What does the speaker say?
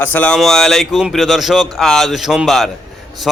আসসালামু আলাইকুম প্রিয় দর্শক, আজ সোমবার।